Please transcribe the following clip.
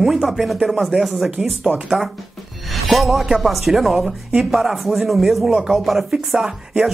Muito a pena ter umas dessas aqui em estoque, tá? Coloque a pastilha nova e parafuse no mesmo local para fixar e